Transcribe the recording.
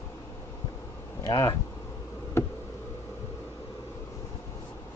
Ah.